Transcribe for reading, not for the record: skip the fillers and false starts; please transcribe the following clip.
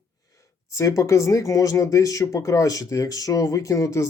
Цей показник можна дещо покращити, якщо викинути.